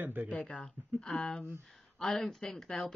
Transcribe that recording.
Bigger. I don't think they'll